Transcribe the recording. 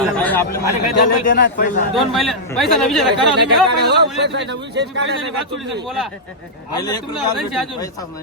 आणि काय दोन बैल पैसा विषय करा तुम्ही, हो, पैसा पैसा बात सोडी बोला. तुम्हाला अजून.